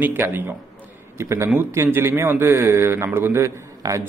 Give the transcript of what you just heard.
எண்ணிக்கை அதிகம். இப்போ இந்த 105லையுமே வந்து நம்மளுக்கு வந்து.